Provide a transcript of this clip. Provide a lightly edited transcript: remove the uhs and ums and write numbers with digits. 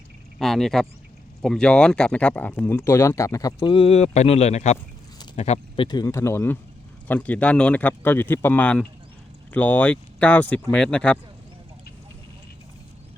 นี่ครับ ผมย้อนกลับนะครับผมหมุนตัวย้อนกลับนะครับฟืบไปนู่นเลยนะครับ ไปถึงถนนคอนกรีตด้านโน้นนะครับ ก็อยู่ที่ประมาณ 190 เมตรนะครับ